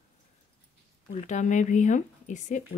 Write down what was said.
उल्टा में भी हम इसे।